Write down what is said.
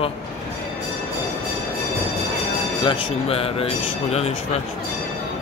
Lessünk be erre is, hogyan is fest.